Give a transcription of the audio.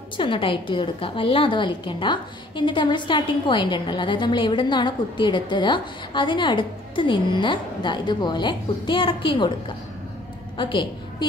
കുറച്ചൊന്ന് ടൈറ്റ് ചെയ്ത് കൊടുക്കുക, വല്ലാതെ വലിക്കണ്ട. എന്നിട്ട് നമ്മൾ സ്റ്റാർട്ടിങ് പോയിന്റ് ഉണ്ടല്ലോ, അതായത് നമ്മൾ എവിടെ നിന്നാണ് കുത്തിയെടുത്തത് അതിനടുത്ത് നിന്ന് ഇതാ ഇതുപോലെ കുത്തി ഇറക്കിയും കൊടുക്കുക. ഓക്കെ.